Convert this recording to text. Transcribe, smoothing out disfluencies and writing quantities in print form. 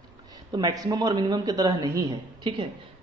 तो मैक्सिमम और मिनिमम की तरह नहीं है, ठीक है।